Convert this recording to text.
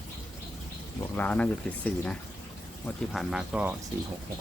บวกล้าวน่าจะติด 4 นะ งวดที่ผ่านมาก็ 4 6 6